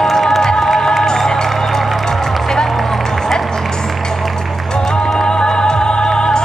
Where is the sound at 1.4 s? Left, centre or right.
Centre.